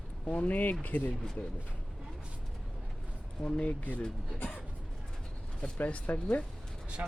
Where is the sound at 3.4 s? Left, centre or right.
Left.